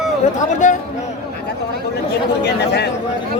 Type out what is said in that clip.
থাপড় দে।